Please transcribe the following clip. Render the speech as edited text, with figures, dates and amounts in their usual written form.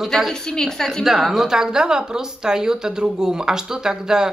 И таких семей, кстати, много. Да, но тогда вопрос встает о другом. А что тогда?